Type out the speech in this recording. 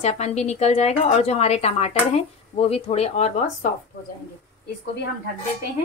कच्चापन भी निकल जाएगा और जो हमारे टमाटर हैं वो भी थोड़े और बहुत सॉफ्ट हो जाएंगे। इसको भी हम ढक देते हैं।